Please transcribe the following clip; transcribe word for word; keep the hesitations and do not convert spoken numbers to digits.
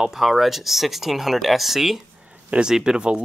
PowerEdge sixteen hundred S C. It is a bit of a